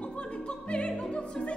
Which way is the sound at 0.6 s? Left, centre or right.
Left.